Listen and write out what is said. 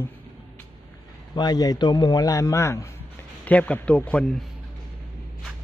ว่าใหญ่โตมโหฬารมาก เทียบกับตัวคน